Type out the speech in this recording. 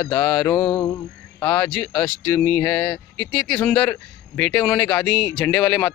दारों आज अष्टमी है। इतनी इतनी सुंदर भेंटें उन्होंने गा दी झंडे वाले माता।